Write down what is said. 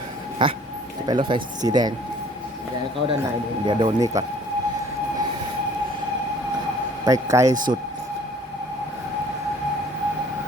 ฮะจะไปรถไฟสีแดง แดงเข้าด้านในนี่ เดี๋ยวโดนนี่ก่อน ไปไกลสุด